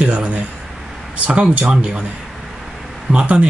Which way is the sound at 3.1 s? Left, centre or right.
Right.